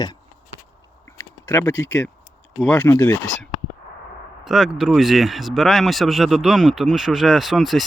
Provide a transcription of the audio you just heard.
Треба тільки уважно дивитися. Так, друзі, збираємося вже додому, тому що вже сонце.